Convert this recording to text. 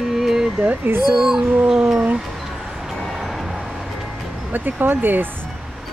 Here, that is a what do you call this?